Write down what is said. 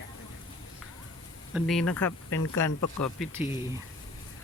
วันนี้นะครับเป็นการประกอบพิธี